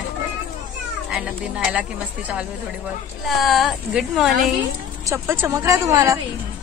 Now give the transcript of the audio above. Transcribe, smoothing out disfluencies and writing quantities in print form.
And अभी नायला की मस्ती चालू है थोड़ी बहुत। Good morning. चप्पल चमक रहा है तुम्हारा।